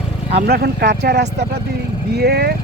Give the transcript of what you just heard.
আমরা এখন কাঁচা রাস্তাটা দিয়ে।